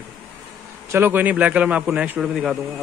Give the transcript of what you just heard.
चलो कोई नहीं, ब्लैक कलर में आपको नेक्स्ट वीडियो में दिखा दूंगा।